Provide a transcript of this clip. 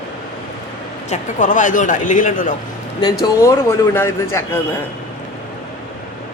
ചക്ക കുറവായതുകൊണ്ടാണ്, ഇല്ലെങ്കിലുണ്ടല്ലോ ഞാൻ ചോറ് പോലും ഉണ്ണാതിരുന്ന ചക്ക തിന്നാണ്.